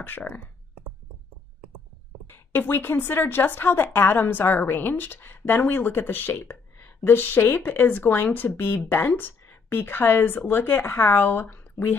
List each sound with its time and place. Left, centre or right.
0.0 s a woman's voice: left
2.2 s a woman's voice: left